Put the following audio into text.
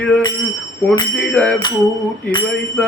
ஒன்றிட கூட்டி வைத்த.